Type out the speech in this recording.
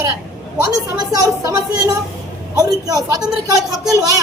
ಒಂದು ಸಮಸ್ಯೆ, ಅವ್ರ ಸಮಸ್ಯೆ ಏನು? ಅವ್ರಿಗೆ ಸ್ವಾತಂತ್ರ್ಯ ಕೇಳಕ್ ಹಕ್ಕಿಲ್ವಾ?